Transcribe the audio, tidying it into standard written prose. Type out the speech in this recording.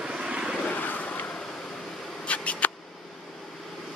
(no speech)